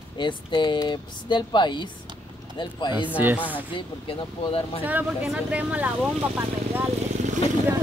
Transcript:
Pues, del país. Del país, nada más así, porque no puedo dar más Solo porque no traemos la bomba para regalos.